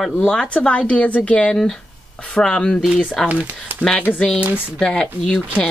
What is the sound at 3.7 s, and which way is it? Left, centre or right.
Speech, right.